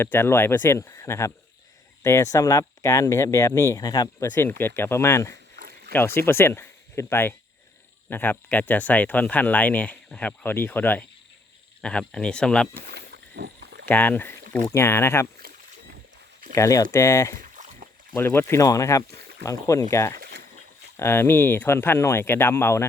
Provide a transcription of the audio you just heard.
จะ100%นะครับ แต่สำหรับการแบบนี้นะครับ เปอร์เซ็นต์เกิดกับประมาณ 90%ขึ้นไป นะครับก็จะใส่ท่อนพันธุ์หลายเนี่ยนะครับข้อดีข้อด้อย นะครับ อันนี้สำหรับ การปลูกหญ้านะครับ ก็แล้วแต่ บริบทพี่น้องนะครับ บางคนก็ มีท่อนพันธุ์หน่อยก็ดำเอานะ